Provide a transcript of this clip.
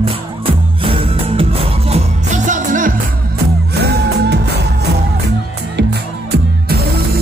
सब साथ देना।